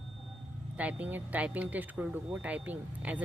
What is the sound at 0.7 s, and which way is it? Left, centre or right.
Speech, right.